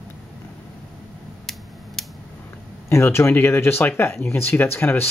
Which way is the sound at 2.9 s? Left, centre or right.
Left.